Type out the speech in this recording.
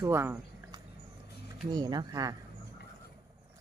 ช่วง นี้เนาะค่ะ